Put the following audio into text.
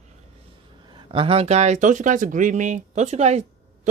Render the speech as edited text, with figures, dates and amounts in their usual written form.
Uh-huh, guys. Don't you guys agree with me? Don't you guys?